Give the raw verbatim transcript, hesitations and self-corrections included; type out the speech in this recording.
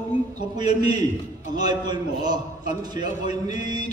Khawpuia mi a ngai pawimawh a, kan hria vawi ni.